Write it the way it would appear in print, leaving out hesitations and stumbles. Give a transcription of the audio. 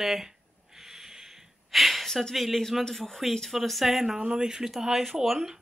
Det. Så att vi liksom inte får skit för det senare när vi flyttar härifrån.